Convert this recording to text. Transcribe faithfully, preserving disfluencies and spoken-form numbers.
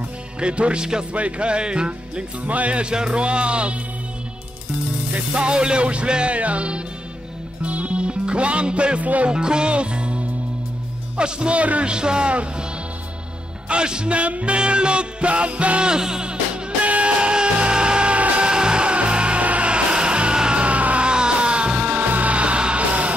Kai turškės vaikai linksmai ežeruos, kai saulė užlieja kvantais laukus, aš noriu išart, aš nemyliu tavęs. Ne!